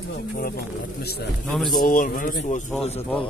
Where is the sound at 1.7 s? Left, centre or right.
Left.